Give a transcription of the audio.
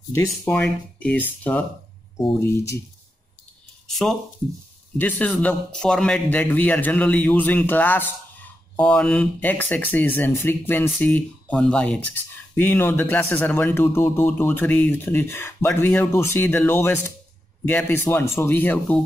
This point is the origin. So this is the format that we are generally using, class on x-axis and frequency on y-axis. We know the classes are 1, 2, 2, 2, 2, 3, 3, but we have to see the lowest gap is 1. So we have to